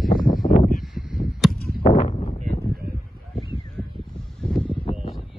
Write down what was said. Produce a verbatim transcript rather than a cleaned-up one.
There we go. Ball.